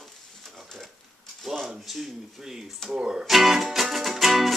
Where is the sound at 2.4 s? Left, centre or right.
Centre.